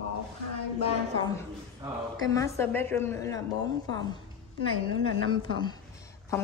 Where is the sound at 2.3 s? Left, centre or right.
Centre.